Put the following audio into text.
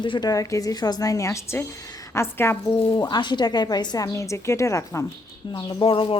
200 টাকা কেজি সজনাই নিয়ে আসছে। আজকে আব্বু 80 টাকায় পাইছে, আমি যে কেটে রাখলাম, নাহলে বড় বড়।